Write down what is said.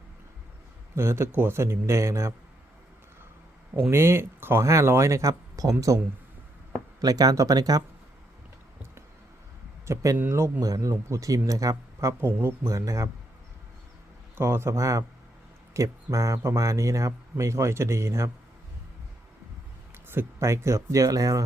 เนื้อตะกั่วสนิมแดงนะครับ องค์นี้ขอ500นะครับพร้อมส่ง รายการต่อไปนะครับ จะเป็นรูปเหมือนหลวงปู่ทิมนะครับ พระผงรูปเหมือนนะครับ ก็สภาพ เก็บมาประมาณนี้นะครับ ไม่ค่อยจะดีนะครับ สึกไปเกือบเยอะแล้วนะ